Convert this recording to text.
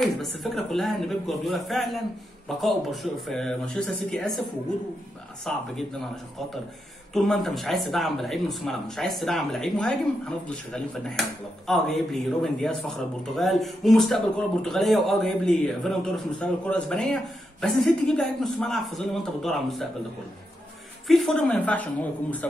بس الفكرة كلها ان بيب جوارديولا فعلا بقائه في مانشستر سيتي، اسف، وجوده بقى صعب جدا، علشان خاطر طول ما انت مش عايز تدعم بلعيب نص ملعب، مش عايز تدعم بلعيب مهاجم، هنفضل شغالين في الناحية الغلط. جايب لي روبن دياز فخر البرتغال ومستقبل الكره البرتغالية، جايب لي فيران توريس مستقبل الكره الاسبانية، بس نسيت تجيب لعيب نص ملعب في ظل ما انت بتدور على المستقبل ده كله. فيل فودن ما ينفعش ان هو يكون مستقبل.